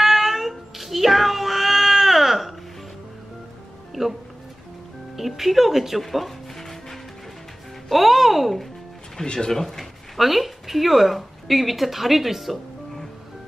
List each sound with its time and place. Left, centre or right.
0.0 s cat: centre
3.9 s music: centre
5.1 s speech: centre
9.2 s speech: centre
9.6 s speech: centre